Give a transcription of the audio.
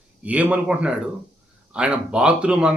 ఏమనుకుంటున్నాడు ఆయన? బాత్రూమ్.